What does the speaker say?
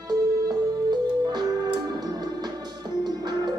(no speech)